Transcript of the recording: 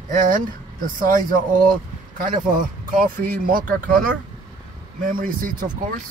And the sides are all kind of a coffee mocha color. Memory seats, of course.